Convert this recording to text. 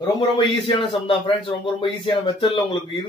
ரொம்ப ரொம்ப ஈஸியான சம் தான் ஃப்ரெண்ட்ஸ். ரொம்ப ரொம்ப ஈஸியான மெத்தட்ல உங்களுக்கு.